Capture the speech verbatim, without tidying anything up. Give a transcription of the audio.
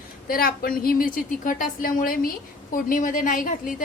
तर आपण ही मिरची तिखट असल्यामुळे मी फोडणीमध्ये नाही घातली. तर.